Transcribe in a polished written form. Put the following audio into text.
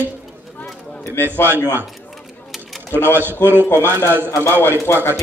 Imefanywa. Tunawashukuru commanders ambao walikuwa katika.